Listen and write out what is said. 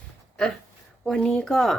อ่ะวันนี้ก็